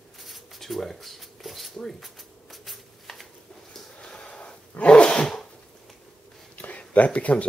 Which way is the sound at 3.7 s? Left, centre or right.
Centre.